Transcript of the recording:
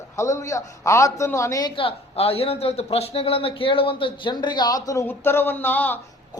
Hallelujah. ಆತನು ಅನೇಕ ಏನಂತ ಹೇಳ್ತಾರೆ, ಪ್ರಶ್ನೆಗಳನ್ನು ಕೇಳುವಂಥ ಜನರಿಗೆ ಆತನು ಉತ್ತರವನ್ನ.